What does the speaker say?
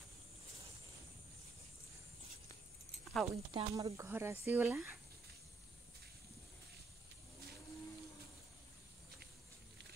ଆଉ ଇଟା ଆମର୍ ଘର୍ ଆସିଗଲା।